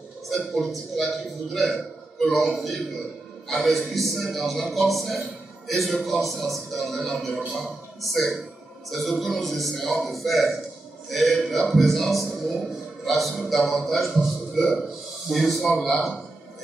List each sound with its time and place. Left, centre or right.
0.3 s a man's voice: centre